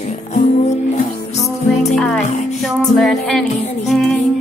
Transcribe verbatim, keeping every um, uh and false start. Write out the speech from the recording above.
Oh, when I was Scolding, I don't learn anything.